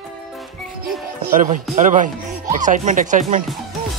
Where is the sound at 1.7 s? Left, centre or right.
Right.